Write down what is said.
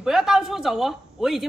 不要到处走哦，我已经。